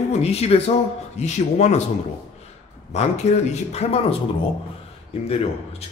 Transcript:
대부분 20에서 25만원 선으로, 많게는 28만원 선으로 임대료.